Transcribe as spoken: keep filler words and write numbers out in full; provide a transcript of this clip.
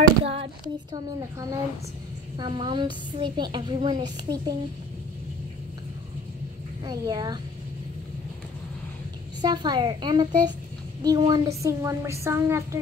God, please tell me in the comments. My mom's sleeping. Everyone is sleeping. Uh, yeah. Sapphire, Amethyst, do you want to sing one more song after?